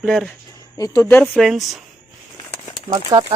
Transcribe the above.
Ito, dear friends, mag-cut.